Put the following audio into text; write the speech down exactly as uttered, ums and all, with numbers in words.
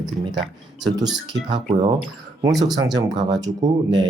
듭니다. 전투 스킵하고요. 원석 상점 가가지고 네.